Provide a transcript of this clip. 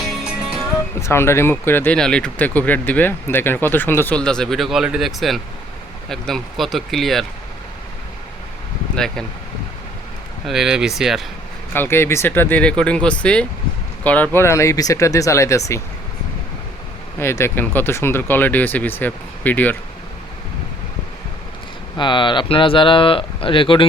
সাউন্ডটা রিমুভ করে দিই, নাহলে ইউটিউব থেকে কপিরাইট দিবে। দেখেন কত সুন্দর চলতেছে, ভিডিও কোয়ালিটি দেখছেন একদম কত ক্লিয়ার। দেখেন আর ভিসিআর, কালকে এই ভিসিআরটা দিয়ে রেকর্ডিং করছি, করার পর এখন এই ভিসিআরটা দিয়ে চালাইতেছি। এই দেখেন কত সুন্দর কোয়ালিটি হয়েছে ভিসিআর ভিডিওর। আর আপনারা যারা রেকর্ডিং